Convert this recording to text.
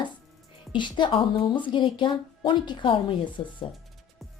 İşte anlamamız gereken 12 karma yasası.